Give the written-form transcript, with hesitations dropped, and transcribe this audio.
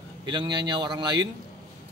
Hilangnya nyawa orang lain.